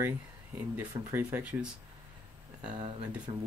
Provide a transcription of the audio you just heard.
In different prefectures and different.